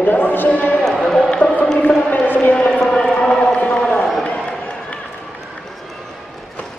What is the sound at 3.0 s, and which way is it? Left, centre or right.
Chant, centre.